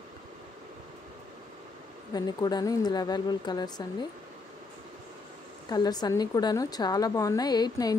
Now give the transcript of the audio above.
ఇవన్నీ కూడాను ఇందులో అవైలబుల్ కలర్స్ అండి. కలర్స్ అన్నీ కూడాను చాలా బాగున్నాయి. 890.